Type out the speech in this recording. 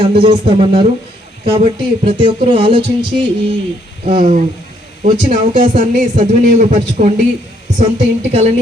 అందజేస్తామన్నారు. కాబట్టి ప్రతి ఒక్కరూ ఆలోచించి ఈ వచ్చిన అవకాశాన్ని సద్వినియోగపరచుకోండి. సొంత ఇంటి కలని.